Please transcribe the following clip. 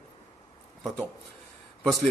Потом. После.